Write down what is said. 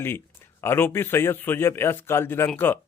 आरोपी सय्यद सोजेब यास काल दिनांक.